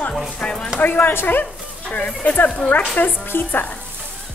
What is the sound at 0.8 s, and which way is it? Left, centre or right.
Speech, left.